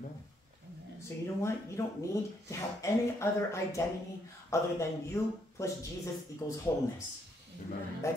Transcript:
So you know what? You don't need to have any other identity other than you plus Jesus equals wholeness. Amen. That's